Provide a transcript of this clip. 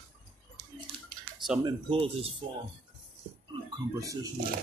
Some impulses for composition.